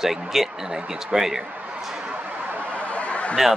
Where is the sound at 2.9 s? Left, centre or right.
Left.